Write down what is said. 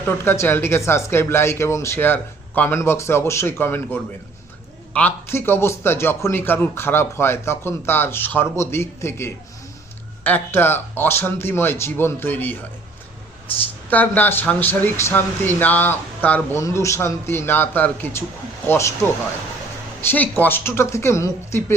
টোটকা চ্যানেলটিকে subscribe, like এবং শেয়ার, কমেন্ট বক্সে অবশ্যই কমেন্ট করবেন। আর্থিক অবস্থা যখনই কারুর খারাপ হয় তখন তার সর্বদিক থেকে একটা অশান্তিময় জীবন তৈরি হয়। তার না সাংসারিক শান্তি, না তার বন্ধু শান্তি, না তার কিছু, খুব কষ্ট হয়। সেই কষ্টটা থেকে মুক্তি পেতে।